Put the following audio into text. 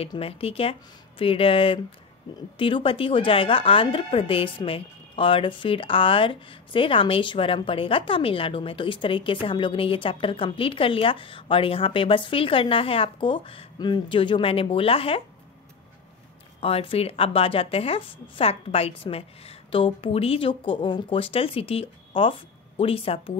में, ठीक है। फिर तिरुपति हो जाएगा आंध्र प्रदेश में, और फिर आर से रामेश्वरम पड़ेगा तमिलनाडु में। तो इस तरीके से हम लोग ने ये चैप्टर कंप्लीट कर लिया और यहाँ पे बस फिल करना है आपको जो जो मैंने बोला है। और फिर अब आ जाते हैं फैक्ट बाइट्स में। तो पुरी जो coastal city of Orissa.